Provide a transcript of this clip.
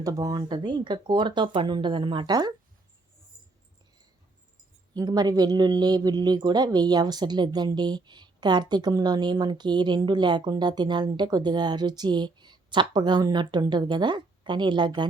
బాగుంటుంది. ఇంకా కూరతో పని ఉండదు అనమాట. ఇంక మరి వెల్లుల్లి కూడా వెయ్యి అవసరం లేదండి. కార్తీకంలోని మనకి రెండు లేకుండా తినాలంటే కొద్దిగా రుచి చప్పగా ఉన్నట్టు ఉంటుంది కదా. కానీ ఇలా కానీ.